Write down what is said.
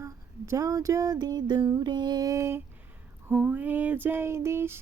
যাও যদি দূরে, হয়ে যাই।